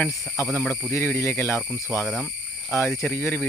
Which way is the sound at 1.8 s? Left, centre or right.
Left.